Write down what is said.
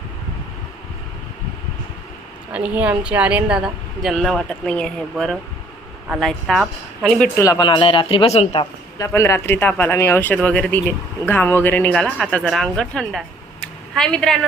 आणि हे आमचे आर्यन दादा, ज्यांना वाटत नाही आहे बरं, आलाय ताप. आणि बिट्टूला पण आलाय रात्रीपासून ताप. तुला पण रात्री ताप आला, मी औषध वगैरे दिले, घाम वगैरे निघाला, आता जरा अंग थंड आहे. हाय मित्रांनो.